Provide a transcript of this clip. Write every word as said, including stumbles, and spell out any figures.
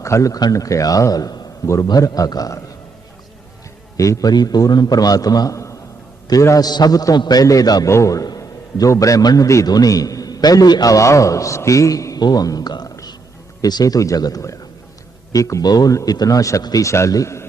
खल खंड ख्याल गुरभर आकार। हे परिपूर्ण परमात्मा, तेरा सब ਤੋਂ ਪਹਿਲੇ ਦਾ ਬੋਲ, ਜੋ ਬ੍ਰਹਿਮੰਡ ਦੀ ਧੁਨੀ, ਪਹਿਲੀ ਆਵਾਜ਼ ਕੀ? ਓੰਕਾਰ। ਇਸੇ ਤੋਂ ਹੀ ਜਗਤ ਹੋਇਆ। ਇੱਕ ਬੋਲ ਇਤਨਾ ਸ਼ਕਤੀਸ਼ਾਲੀ।